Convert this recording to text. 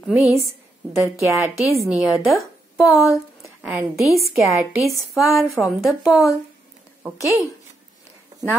Means the cat is near the ball and this cat is far from the ball. Okay. Now.